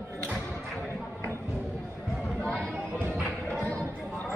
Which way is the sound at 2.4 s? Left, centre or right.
Centre.